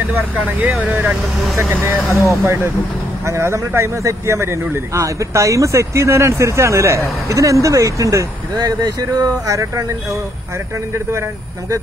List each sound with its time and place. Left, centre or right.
1.0 s speech: centre
2.2 s a man's voice: right
8.5 s speech: right